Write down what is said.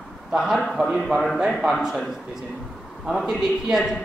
তাহার ঘরের বারান্দায় পান সাজিতেছেন। আমাকে দেখিয়া।